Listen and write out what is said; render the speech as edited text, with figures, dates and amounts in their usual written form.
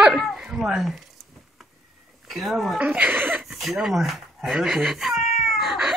Come on. Come on. Come on. Okay.